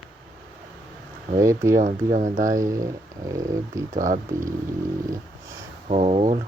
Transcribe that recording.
ဝေးပြီးတော့ပြီးတော့မသားရဲ့အေးပြီးသွားပြီဟို။